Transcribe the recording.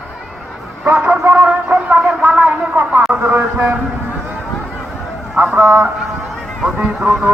দর্শক যারা রয়েছেন তাদের গালা এনে কথা রয়েছেন, আমরা অতি দ্রুত।